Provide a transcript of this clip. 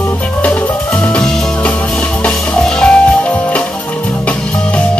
(no speech)